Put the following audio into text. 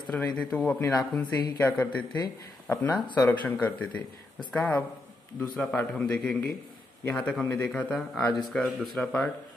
नहीं थे तो वो अपने नाखून से ही क्या करते थे, अपना संरक्षण करते थे। उसका अब दूसरा पार्ट हम देखेंगे। यहाँ तक हमने देखा था, आज इसका दूसरा पार्ट।